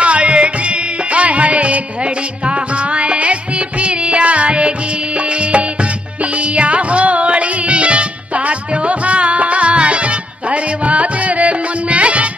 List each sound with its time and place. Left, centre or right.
0.0 s music: right